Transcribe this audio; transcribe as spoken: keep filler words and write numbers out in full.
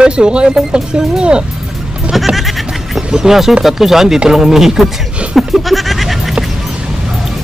Suka, yung pagpaksiw nga. Buti nga sa'yo, tatlo saan, dito lang umiikot.